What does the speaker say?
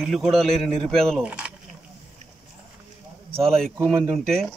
ఇల్లు కూడా లేని నిరుపేదలు చాలా ఎక్కువ మంది ఉంటే.